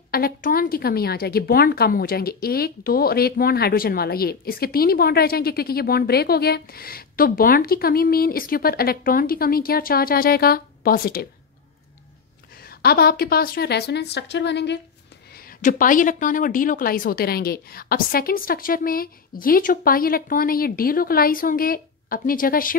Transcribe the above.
Electron की कमी आ जाएगी, बॉन्ड कम हो जाएंगे, एक दो और एक बॉन्ड हाइड्रोजन वाला, ये इसके तीन ही बॉन्ड रह जाएंगे क्योंकि ये बॉन्ड ब्रेक हो गया है। तो बॉन्ड की कमी मीन इसके ऊपर इलेक्ट्रॉन की कमी, क्या चार्ज आ जाएगा? पॉजिटिव। अब आपके पास जो है रेजोनेंस स्ट्रक्चर बनेंगे, जो पाई इलेक्ट्रॉन है वो डीलोकलाइज होते रहेंगे। अब सेकंड स्ट्रक्चर में ये जो पाई इलेक्ट्रॉन है ये डीलोकलाइज होंगे, अपनी जगह शिफ्ट।